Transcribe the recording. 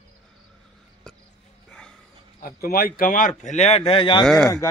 अब तुम्हारी कमार फ्लैट है यार।